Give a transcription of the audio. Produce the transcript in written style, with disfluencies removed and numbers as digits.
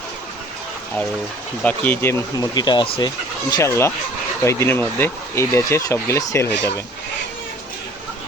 আর বাকি যে মুরগিটা আছে ইনশাল্লাহ কয়েকদিনের মধ্যে এই ব্যাচের সবগুলো সেল হয়ে যাবে।